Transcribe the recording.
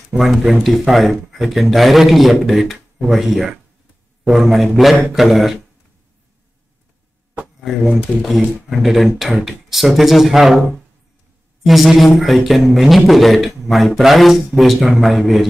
125. I can directly update over here. For my black color, I want to give 130. So this is how easily I can manipulate my price based on my variable.